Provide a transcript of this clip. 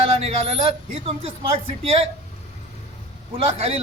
निघालेल्या आहेत. ही तुमची स्मार्ट सिटी आहे. पुलाखाली.